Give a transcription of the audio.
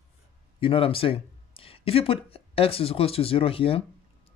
You know what I'm saying? If you put x is equals to 0 here,